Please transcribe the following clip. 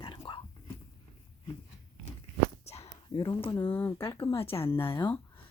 다는 거. 자, 이런 거는 깔끔하지 않나요?